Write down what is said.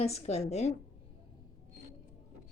வந்து.